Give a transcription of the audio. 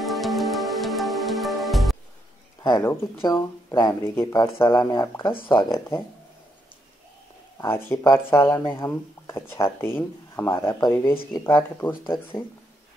Hello बच्चों, primary की पाठशाला में आपका स्वागत है। आज की पाठशाला में हम कक्षा 3 हमारा परिवेश की पाठ्य पुस्तक से।